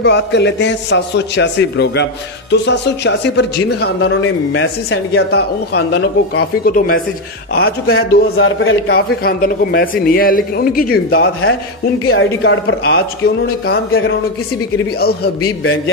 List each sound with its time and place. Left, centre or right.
0.0 s a man's voice: left
7.5 s a man's voice: left